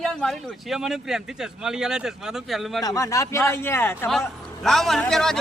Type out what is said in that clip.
યાર, મારી ડોશીએ મને પ્રેમથી ચશ્મા લઈ આલ્યા. ચશ્મા તો પહેલું મારી તમારે ના પહેરાય યાર. લાવ મને પહેરવા દો.